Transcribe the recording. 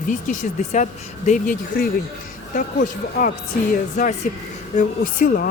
269 гривень. Також в акції засіб Сіла.